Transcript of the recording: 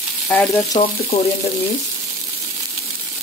Add the chopped coriander leaves.